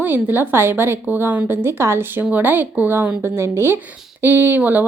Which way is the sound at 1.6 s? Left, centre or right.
Right.